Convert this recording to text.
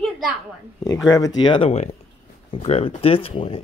Get that one. You grab it the other way. You grab it this way.